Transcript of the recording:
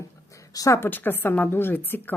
Шапочка сама дуже цікава.